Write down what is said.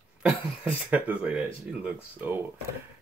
I just have to say that. She looks so.